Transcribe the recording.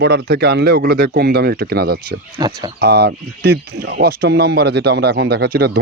Border থেকে আনলে ওগুলো থেকে কম দামে একটু কেনা যাচ্ছে। আচ্ছা। আর অষ্টম নম্বরে যেটা আমরা এখন দেখাচ্ছি, এটা।